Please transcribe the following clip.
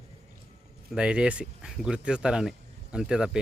దయచేసి గుర్తిస్తారని, అంతే తప్ప.